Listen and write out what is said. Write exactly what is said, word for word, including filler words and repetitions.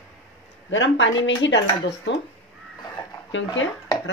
गरम पानी में ही डालना दोस्तों, क्योंकि।